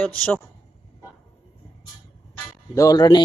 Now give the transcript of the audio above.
Dool ra ni.